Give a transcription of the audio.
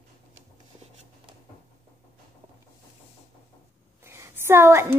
So